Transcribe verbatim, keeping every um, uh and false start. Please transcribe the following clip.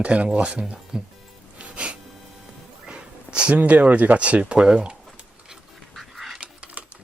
되는 것 같습니다. 음. 짐계열기 같이 보여요.